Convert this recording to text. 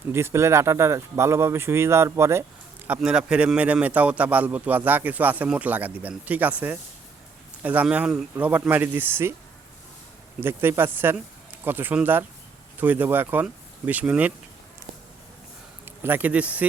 ডিসপ্লের আটাটা ভালোভাবে শুকিয়ে যাওয়ার পরে আপনারা ফ্রেম মেরে মেতা ওতা বালবতুয়া যা কিছু আছে মোট লাগা দিবেন, ঠিক আছে। এই যে আমি এখন রবার্ট মারি দিচ্ছি, দেখতেই পাচ্ছেন কত সুন্দর। থুই দেবো এখন 20 মিনিট রেখে দিচ্ছি।